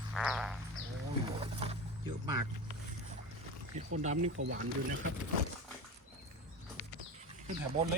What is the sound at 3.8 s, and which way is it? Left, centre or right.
Speech, centre.